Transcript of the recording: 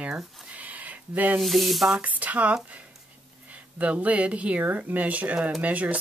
There. Then the box top, the lid here measures